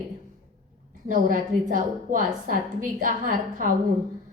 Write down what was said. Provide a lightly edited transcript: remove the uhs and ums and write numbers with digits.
नवरात्रीचा उपवास सात्विक आहार खाऊन.